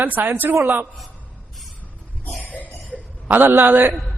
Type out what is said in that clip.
സയൻസിന് കൊള്ളാം. അതല്ലാതെ.